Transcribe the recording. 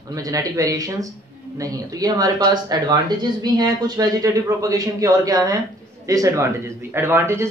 उनमें genetic variations नहीं है। तो ये हमारे पास एडवांटेजेस भी हैं कुछ वेजिटेटिव प्रोपगेशन के, और क्या हैं, डिसएडवांटेजेस भी। एडवांटेजेस।